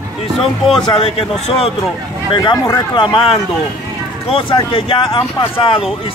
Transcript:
Y son cosas de que nosotros vengamos reclamando, cosas que ya han pasado y